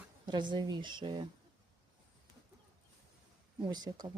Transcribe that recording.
Розовішає. Ось яка.